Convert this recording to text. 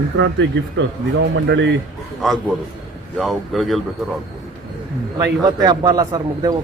Sankranti gift ನಿಗಮ ಮಂಡಳಿ. ಆಗ್ಬೋದು, ಯಾವ ಗಳಿಗೆಲ್ ಬೇಕಾದ್ರೂ ಆಗ್ಬೋದು. ಅಲ್ಲ, ಇವತ್ತೇ ಹಬ್ಬ ಅಲ್ಲ ಸರ್, ಮುಗ್ದೆ.